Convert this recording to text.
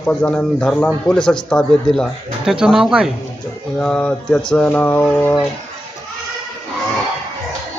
5 जणांनी धरला आणि पोलिसाच्या ताब्यात दिला. त्याचं नाव काय आहे? त्याचं नाव.